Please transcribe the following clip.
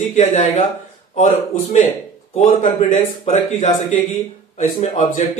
किया जाएगा और उसमें कोर कॉन्फिडेंस परख की जा सकेगी। इसमें ऑब्जेक्टिव।